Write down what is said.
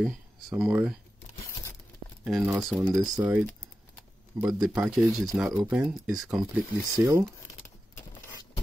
Somewhere, and also on this side, but the package is not open, it's completely sealed.